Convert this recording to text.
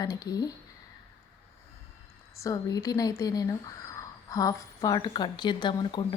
So వీటినైతే నేను half part cut చేద్దాం అనుకుంటున్నాను.